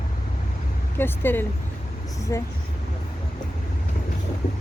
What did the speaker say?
Gösterelim size.